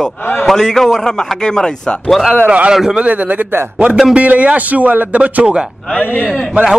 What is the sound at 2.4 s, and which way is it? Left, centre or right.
Speech, right.